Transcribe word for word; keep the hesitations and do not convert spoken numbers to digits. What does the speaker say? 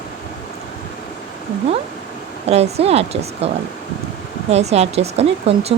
ఇలా rice add చేసుకోవాలి. Rice add చేసుకొని కొంచెం.